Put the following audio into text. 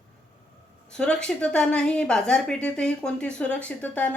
सुरक्षितता नाही, बाजारपेठेतही कोणती सुरक्षितता.